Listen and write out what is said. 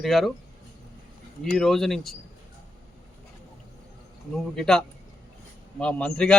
గారు, ఈ రోజు నుంచి నువ్వు గిట మా మంత్రి గారు.